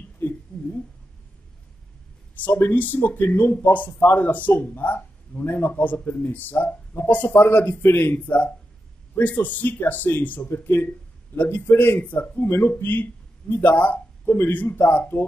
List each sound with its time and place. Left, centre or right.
0.2 s a sound: left
2.3 s speech: left
5.7 s speech: left
10.5 s speech: left
12.4 s speech: left
14.2 s a sound: left
14.5 s speech: left